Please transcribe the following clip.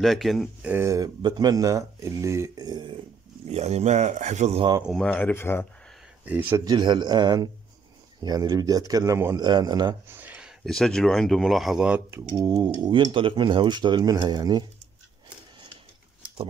لكن بتمنى اللي يعني ما حفظها وما عرفها يسجلها الآن، يعني اللي بدي أتكلمه الآن أنا يسجلوا عنده ملاحظات وينطلق منها ويشتغل منها يعني. طبعا.